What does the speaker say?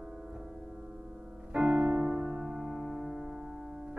(no speech)